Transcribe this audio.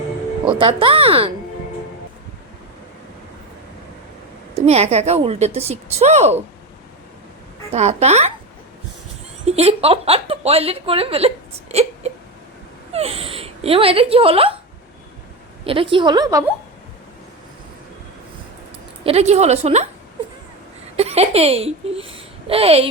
ও তাতান, তুমি একা একা উল্টে তো শিখছো? তাতান, এ বাবা, টয়লেট করে ফেলেছে। এমা, এটা কি হলো? এটা কি হলো বাবু? এটা কি হলো সোনা? এই এই।